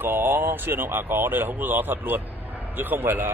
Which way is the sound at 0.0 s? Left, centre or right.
Right.